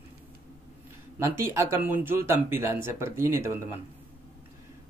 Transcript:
Nanti akan muncul tampilan seperti ini teman-teman.